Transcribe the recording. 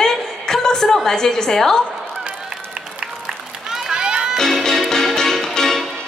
큰 박수로 맞이해주세요.